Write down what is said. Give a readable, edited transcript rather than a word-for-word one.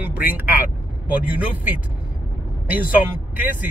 Bring out, but you no fit. In some cases.